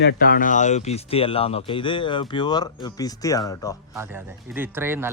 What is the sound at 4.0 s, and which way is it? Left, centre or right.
Speech, centre.